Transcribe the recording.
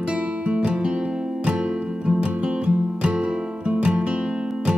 (no speech)